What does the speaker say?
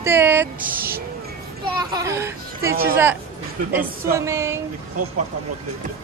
Stitch. Stitch is swimming.